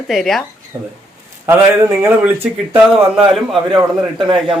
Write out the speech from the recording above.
തരിക. അതെ, അതായത് നിങ്ങളെ വിളിച്ച് കിട്ടാതെ വന്നാലും അവർ അവിടെ നിന്ന് റിട്ടേൺ അയക്കാൻ.